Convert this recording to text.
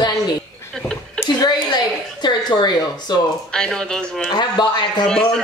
And me. She's very like territorial, so I know those ones. I have.